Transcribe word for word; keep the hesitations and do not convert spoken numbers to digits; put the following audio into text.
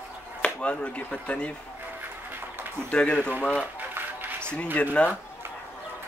Waan nu dhaggeeffattaniif guddaa galatoomaa isiniin jennaa.